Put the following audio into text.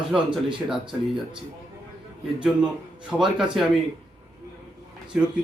অঞ্চলে সে রাজ চালিয়ে যাচ্ছে। এর জন্য সবার কাছে আমি।